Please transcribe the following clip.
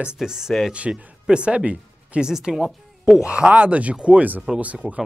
ST7. Percebe que existem uma porrada de coisa para você colocar